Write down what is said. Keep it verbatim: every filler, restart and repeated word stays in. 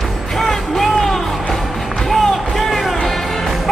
Kurt Romm, Paul Gaynor.